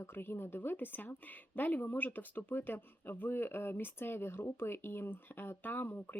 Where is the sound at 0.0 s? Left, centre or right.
Left.